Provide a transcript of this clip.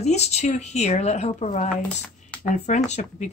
These two here, Let Hope Arise and Friendship, would be